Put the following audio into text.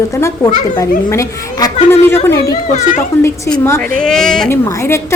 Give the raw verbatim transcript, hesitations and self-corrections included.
না করতে পারিনি। মানে এখন আমি যখন এডিট করছি তখন দেখছি মা, মানে মায়ের একটা।